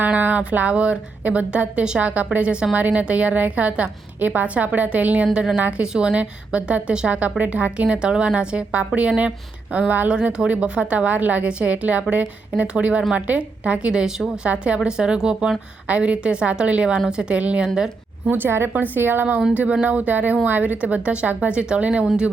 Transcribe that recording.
Flower એ બધા જ તે શાક આપણે જે સમારીને તૈયાર રાખ્યા હતા એ પાછા આપણે આ તેલની અંદર નાખીશું અને બધા જ તે શાક આપણે ઢાંકીને તળવાના છે. પાપડી અને વાલોરને થોડી બફાતા વાર લાગે છે એટલે આપણે એને થોડી વાર માટે ઢાંકી દઈશું. સાથે આપણે સરગવો પણ આવી રીતે સાતળી લેવાનો છે તેલની અંદર. હું જ્યારે પણ શિયાળામાં ઊંધિયું બનાવું ત્યારે હું આવી રીતે બધા શાકભાજી તળીને ઊંધિયું.